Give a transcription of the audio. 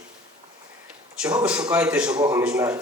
Чого ви шукаєте живого між мертвими?